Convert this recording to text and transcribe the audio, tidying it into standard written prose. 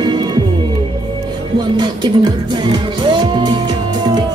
One look, give 'em whiplash.